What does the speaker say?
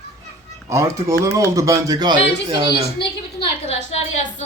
Artık olan oldu bence gayet Bence senin yani. yaşındaki bütün arkadaşlar yazsın.